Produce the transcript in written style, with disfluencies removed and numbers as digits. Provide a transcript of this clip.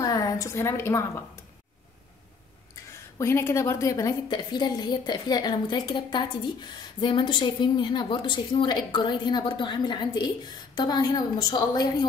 وهنشوف هنعمل إيه مع بعض. وهنا كده برضو يا بنات التقفيله اللي هي التقفيله الالموتال كده بتاعتي دي، زي ما أنتم شايفين من هنا برضو، شايفين ورق الجرايد هنا برضو عامل عندي إيه. طبعا هنا ما شاء الله يعني.